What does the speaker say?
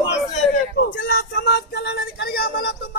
ಜಿಲ್ಲಾ ಸಮಾಜ ಕಲ್ಯಾಣಾಧಿಕಾರಿಗೆ ಅಮಾನತು.